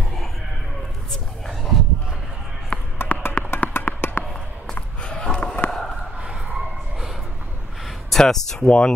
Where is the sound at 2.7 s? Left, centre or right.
Centre.